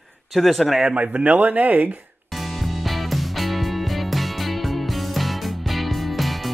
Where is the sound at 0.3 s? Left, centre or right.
Centre.